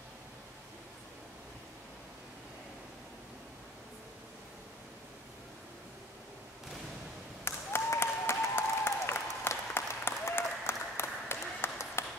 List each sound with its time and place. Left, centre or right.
7.4 s applause: left